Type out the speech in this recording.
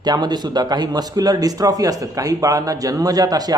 त्यामध्ये सुद्धा काही मस्क्युलर डिस्ट्रॉफी असतात. काही बाळांना जन्मजात असे.